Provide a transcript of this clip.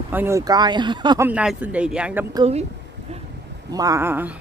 Mọi người coi, hôm nay Cindy đi ăn đám cưới mà.